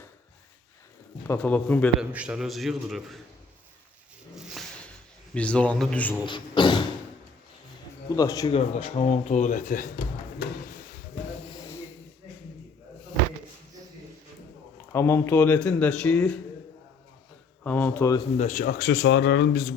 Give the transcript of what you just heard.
Patolokun belə müştəri özü yığdırıb. Bizdə olanda düz olur. Bu da ki, qardaş, hamam tualeti. Hamam tualetindəki aksesuarların biz.